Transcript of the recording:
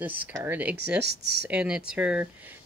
This card exists, and it's her.